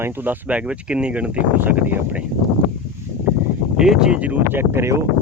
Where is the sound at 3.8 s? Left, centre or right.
Centre.